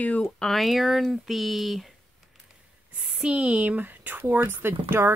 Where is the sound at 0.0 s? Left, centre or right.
Left.